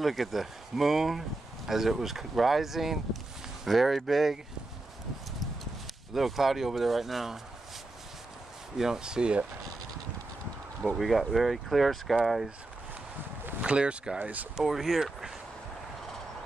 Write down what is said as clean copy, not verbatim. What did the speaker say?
Look at the moon as it was rising, very big. A little cloudy over there right now. You don't see it, but we got very clear skies. Clear skies over here.